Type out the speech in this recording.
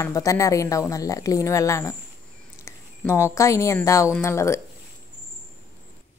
കാണുമ്പോൾ തന്നെ അറിയുണ്ടാവും നല്ല ക്ലീൻ വെള്ളമാണ്. നോക്കാം ഇനി എന്താവും എന്നുള്ളത്.